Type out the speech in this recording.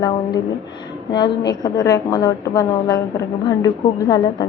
लावून दिली. आणि अजून एखादं रॅक मला वाटतं बनवावं लागेल, कारण की भांडी खूप झाल्यात. आणि.